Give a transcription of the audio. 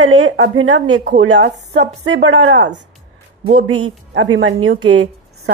पहले अभिनव ने खोला सबसे बड़ा राज, वो भी अभिमन्यु के।